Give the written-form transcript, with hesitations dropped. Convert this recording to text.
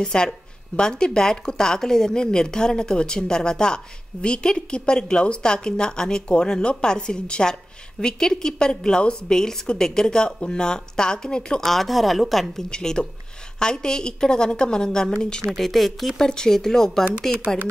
చేశాడు. బంతి బ్యాట్కు తాకలేదని నిర్ధారణకు వచ్చిన తర్వాత wicket keeper gloves తాకిందా అనే కోణంలో పరిశీలించారు. Wicket keeper gloves బెయిల్స్కు దగ్గరగా ఉన్న తాకినట్లు ఆధారాలు కనిపించలేదు. అయితే ఇక్కడ కనుక మనం గమనించినట్టయితే కీపర్ చేతిలో బంతి పడిన